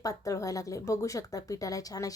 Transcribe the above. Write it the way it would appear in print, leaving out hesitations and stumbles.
पातळ व्हायला लागले. बघू शकता पिठाला छान अशी.